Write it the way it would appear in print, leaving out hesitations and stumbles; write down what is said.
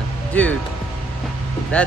Dude, that's